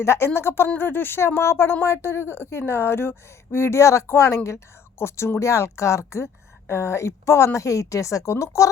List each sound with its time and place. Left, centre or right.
0.0 s a woman's voice: left